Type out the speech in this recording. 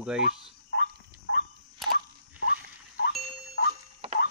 Guys.